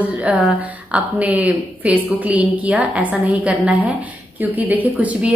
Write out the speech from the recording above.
अपने फेस को क्लीन किया, ऐसा नहीं करना है। क्योंकि देखिए कुछ भी